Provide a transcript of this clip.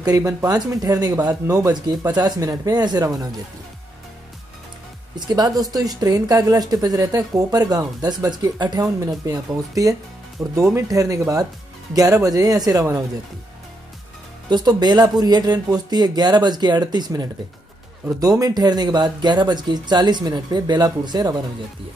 करीबन 5 मिनट ठहरने के बाद 9:50 पे यहाँ से रवाना हो जाती है। इसके बाद दोस्तों इस ट्रेन का अगला स्टॉपेज रहता है कोपरगांव, 10:58 पे यहाँ पहुंचती है और 2 मिनट ठहरने के बाद 11 बजे यहाँ से रवाना हो जाती है। दोस्तों बेलापुर यह ट्रेन पहुंचती है 11:38 पे और 2 मिनट ठहरने के बाद 11:40 पे बेलापुर से रवाना हो जाती है।